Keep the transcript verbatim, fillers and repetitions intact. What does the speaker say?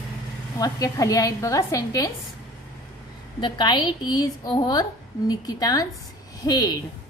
वाक्य खाली आहेत बघा, sentence. The kite is over Nikita's head.